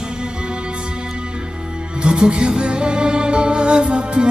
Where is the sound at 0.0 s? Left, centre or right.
Right.